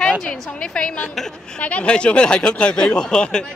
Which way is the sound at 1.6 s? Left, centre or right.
Left.